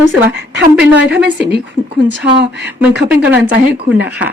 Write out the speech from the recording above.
รู้สึกว่าทำไปเลยถ้าเป็นสิ่งที่คุณชอบเหมือนเขาเป็นกำลังใจให้คุณนะคะ